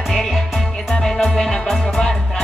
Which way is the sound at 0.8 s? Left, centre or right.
Centre.